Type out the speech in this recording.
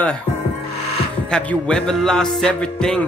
Have you ever lost everything?